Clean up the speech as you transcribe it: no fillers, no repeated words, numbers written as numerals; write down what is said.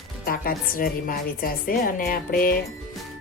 તાકાત શરીરમાં આવી જશે અને આપણે.